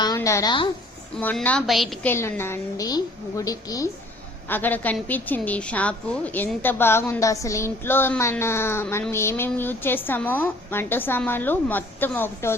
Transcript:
బాగుండారా? మొన్న బయటికి వెళ్ళున్నా అండి గుడికి. అక్కడ కనిపించింది ఈ షాపు. ఎంత బాగుందో అసలు. ఇంట్లో మనం ఏమేమి యూజ్ చేస్తామో వంట సామాన్లు మొత్తం ఒకటో.